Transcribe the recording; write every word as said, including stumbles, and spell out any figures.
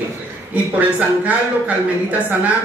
Y por el San Carlos, Carmelita Saná.